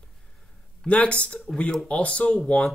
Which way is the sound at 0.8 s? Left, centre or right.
Left.